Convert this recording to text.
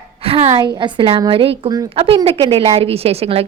Hi, അസ്സലാമു അലൈക്കും. അപ്പോൾ എന്തൊക്കെയുണ്ട് എല്ലാവരും വിശേഷങ്ങളൊക്കെ?